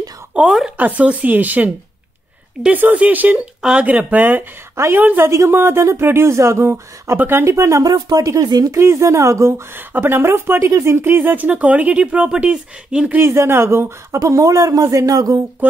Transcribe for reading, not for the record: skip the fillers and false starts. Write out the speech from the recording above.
or association. Dissociation ஆகிறப்ப ions அதிகமாக தானே produce ஆகும். அப்போ கண்டிப்பாக number of particles increase தானே ஆகும். அப்போ number of particles increase ஆச்சுன்னா colligative properties increase தானே ஆகும். அப்போ மோலார் மாஸ் என்ன ஆகும்?